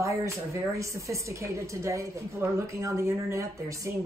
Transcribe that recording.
Buyers are very sophisticated today. People are looking on the internet, they're seeing